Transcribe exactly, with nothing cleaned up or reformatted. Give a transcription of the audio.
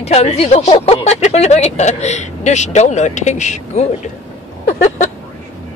Tongue through the hole. I don't know yet. This donut tastes good.